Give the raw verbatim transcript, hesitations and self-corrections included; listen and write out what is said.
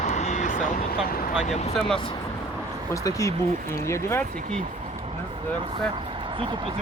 І все, воно там, а ні, ну це в нас ось такий був м, ялівець, який е, росте суто по землі.